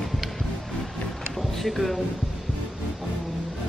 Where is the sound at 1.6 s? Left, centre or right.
Centre.